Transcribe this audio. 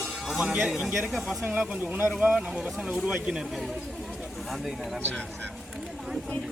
இங்கே இருக்க பசங்களாம் கொஞ்சம் உணர்வாக நம்ம பசங்களை உருவாக்கின்னு இருக்காங்க. நன்றிங்கண்ணா, நன்றிங்க.